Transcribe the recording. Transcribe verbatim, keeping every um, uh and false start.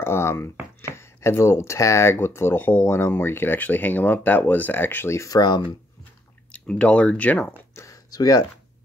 Um, had the little tag with the little hole in them where you could actually hang them up. That was actually from Dollar General. So we got